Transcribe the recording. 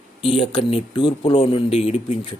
ఈ యొక్క నిట్టూర్పులో నుండి విడిపించు.